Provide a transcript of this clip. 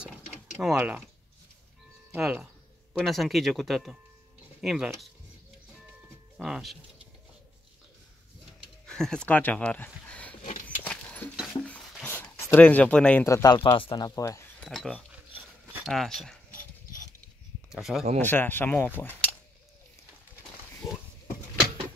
Nu ăla. Ăla. Până se închide cu totul. Invers. Așa. Scoace afară. Strânge până intră talpa asta înapoi. Acolo. Așa. Așa? Așa, așa, mă apoi.